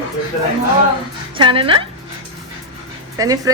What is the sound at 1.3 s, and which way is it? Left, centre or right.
Speech, centre.